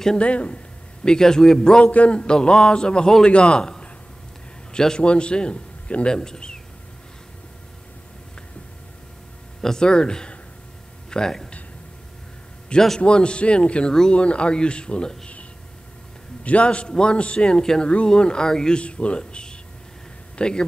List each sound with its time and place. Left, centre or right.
0.2 s a man's voice: left
1.0 s a man's voice: centre
9.6 s speech: centre
12.7 s a man's voice: left
16.4 s a man's voice: left